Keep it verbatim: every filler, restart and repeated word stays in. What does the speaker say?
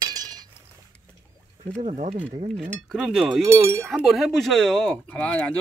그대로 놔두면 되겠네. 그럼요. 이거 한번 해보셔요. 가만히 앉아.